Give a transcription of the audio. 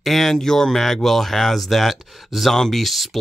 And your magwell has that zombie